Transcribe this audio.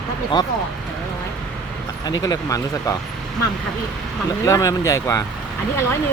ถ้าเป็นไส้กรอก100 อันนี้ก็เรียกหมันหรือไส้กรอก หม่ำค่ะพี่หม่ำเนื้อ แล้วทำไมมันใหญ่กว่า อันนี้100